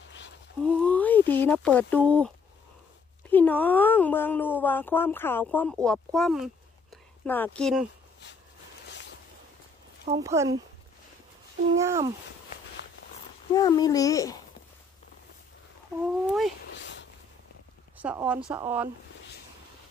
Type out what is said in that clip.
โอ้ย ดีนะเปิดดู พี่น้อง เบิ่งดูว่าความขาว ความอวบ ความน่ากิน ของเพิ่น มันงาม งามอีหลี โอ้ย สะออน สะออน